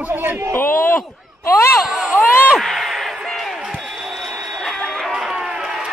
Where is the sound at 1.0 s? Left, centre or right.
Left.